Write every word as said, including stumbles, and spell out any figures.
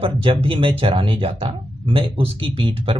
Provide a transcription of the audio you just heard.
पर जब भी मैं चराने जाता, मैं उसकी पीठ पर।